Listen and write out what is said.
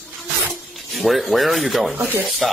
Where are you going? Okay. Stop.